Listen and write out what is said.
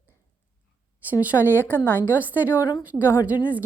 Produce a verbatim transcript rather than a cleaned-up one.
Şimdi şöyle yakından gösteriyorum. Gördüğünüz